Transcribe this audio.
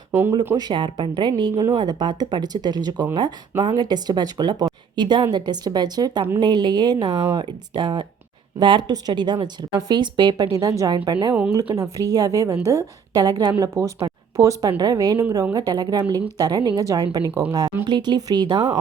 உங்களுக்கும் ஷேர் பண்ணுறேன். நீங்களும் அதை பார்த்து படித்து தெரிஞ்சுக்கோங்க. வாங்க டெஸ்ட் பேட்ச்குள்ளே போ. இதான் அந்த டெஸ்ட் பேட்ச்சு. தம்ப்நெயில்லையே நான் வேர் டு ஸ்டடி தான் வச்சுருக்கேன். நான் ஃபீஸ் பே பண்ணி தான் ஜாயின் பண்ணேன். உங்களுக்கு நான் ஃப்ரீயாகவே வந்து டெலகிராமில் போஸ்ட் பண்ணுறேன். வேணுங்கிறவங்க டெலிகிராம் லிங்க் தரேன், நீங்கள் ஜாயின் பண்ணிக்கோங்க. கம்ப்ளீட்லி ஃப்ரீ தான்.